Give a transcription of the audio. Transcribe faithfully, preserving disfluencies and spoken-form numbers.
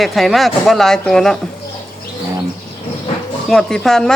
ขไห้มากกับบ่หลายตัวเนาะ แม่น งวดที่ผ่านมา